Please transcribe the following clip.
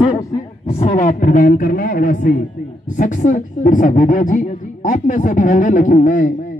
सेवा प्रदान करना, वैसे शख्स बिरसा बेदिया जी आप में से भी होंगे, लेकिन मैं।